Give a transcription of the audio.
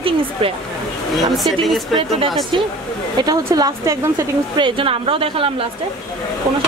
Setting spray, আমি setting স্প্রেটা দেখাচ্ছি। এটা হচ্ছে লাস্টে একদম সেটিং স্প্রে, এর জন্য আমরাও দেখালাম লাস্টে। কোনো।